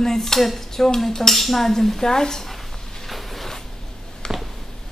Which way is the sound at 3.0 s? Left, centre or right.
Centre.